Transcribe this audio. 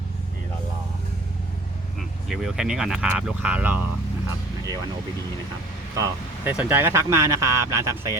นี่รอๆรีวิวแค่นี้ก่อนนะครับ ลูกค้ารอนะครับ A1 OBD นะครับ ก็ใครสนใจก็ทักมานะครับ ร้านซักเซส.